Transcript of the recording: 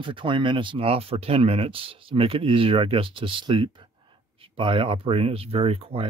For 20 minutes and off for 10 minutes to make it easier, I guess, to sleep by operating it very quiet.